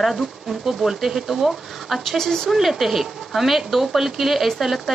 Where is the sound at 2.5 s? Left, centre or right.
Centre.